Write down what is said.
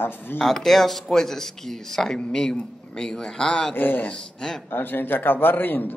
Até as coisas que saem meio erradas, né? A gente acaba rindo.